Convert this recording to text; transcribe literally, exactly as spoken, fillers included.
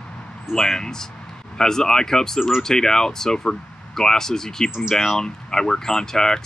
lens. Has the eye cups that rotate out, so for glasses you keep them down. I wear contacts.